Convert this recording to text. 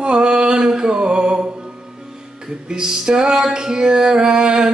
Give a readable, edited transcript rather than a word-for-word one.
Wanna go, could be stuck here and.